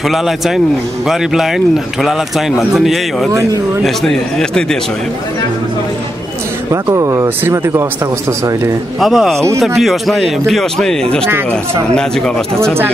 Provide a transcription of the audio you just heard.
ठुलालाई चाहिन, गरिबलाई ठुलालाई चाहिन भन्छ नि, यही हो, यस्तै यस्तै देश हो यो। उहाँको श्रीमतीको अवस्था कस्तो छ अहिले? अब ऊ त बिहोसमै जस्तो नाजुक अवस्था छ।